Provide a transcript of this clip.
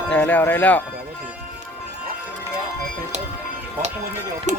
ได้แล้ว ได้แล้ว